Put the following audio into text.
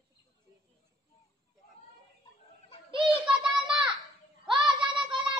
Di Kota Alma, Kozana.